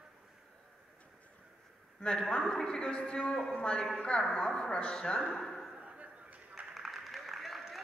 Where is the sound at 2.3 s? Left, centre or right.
Centre.